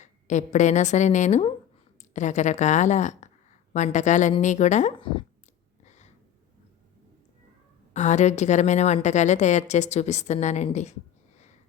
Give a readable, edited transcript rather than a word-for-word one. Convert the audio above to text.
ఎప్పుడైనా సరే నేను రకరకాల వంటకాలన్నీ కూడా ఆరోగ్యకరమైన వంటకాలే తయారు చేసి చూపిస్తున్నానండి.